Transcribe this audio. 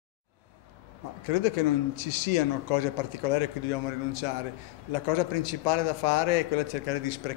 Ma credo che non ci siano cose particolari a cui dobbiamo rinunciare. La cosa principale da fare è quella di cercare di sprecare.